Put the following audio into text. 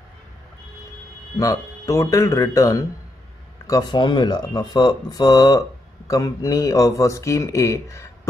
Now total return ka formula, now for company or for scheme A,